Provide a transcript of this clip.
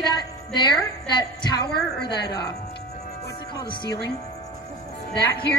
That there, that tower, or that, what's it called, a ceiling? That here.